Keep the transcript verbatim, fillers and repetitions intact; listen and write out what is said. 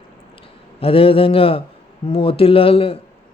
అదేవిధంగా మోతీలాల్.